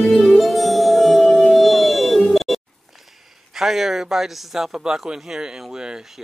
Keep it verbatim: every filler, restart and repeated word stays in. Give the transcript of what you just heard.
Hi everybody, this is Alpha Blackwing here, and we're here.